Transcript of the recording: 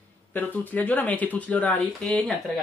Per tutti gli aggiornamenti e tutti gli orari. E niente ragazzi.